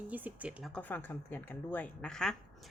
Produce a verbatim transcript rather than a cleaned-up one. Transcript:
ยี่สิบเจ็ด แล้วก็ฟังคำเตือนกันด้วยนะคะ